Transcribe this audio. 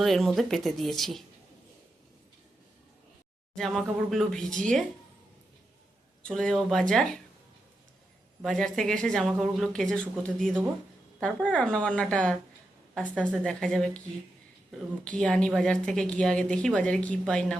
এর মধ্যে পেতে দিয়েছি। জামা কাপড়গুলো ভিজিয়ে চলে যাবো বাজার। বাজার থেকে এসে জামা কাপড়গুলো কেচে শুকোতে দিয়ে দেবো। তারপরে রান্নাবান্নাটা আস্তে আস্তে দেখা যাবে কি কি আনি বাজার থেকে, গিয়ে আগে দেখি বাজারে কি পাই না।